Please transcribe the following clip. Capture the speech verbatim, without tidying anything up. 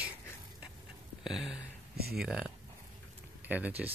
You see that? Yeah, they're just.